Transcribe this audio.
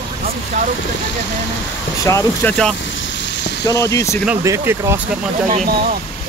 हम शाहरुख चाचा के फैन हैं। शाहरुख चाचा। चलो जी, सिग्नल देख के क्रॉस करना चाहिए।